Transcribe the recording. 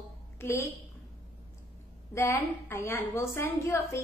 Click. Then, ayan, we'll send you a